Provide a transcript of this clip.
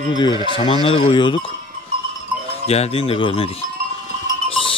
Diyorduk. Samanları koyuyorduk. Geldiğini de görmedik.